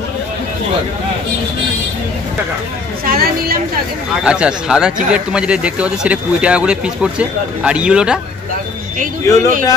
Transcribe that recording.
সাদা নিলাম। আচ্ছা, সাদা চিকেট তোমার যেটা দেখতে পাচ্ছ সেটা 20 টাকা করে পিস পড়ছে। আর ইয়েলোটা? এই দুটো।